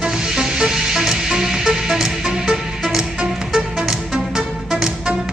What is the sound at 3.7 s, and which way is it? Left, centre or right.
Music, centre.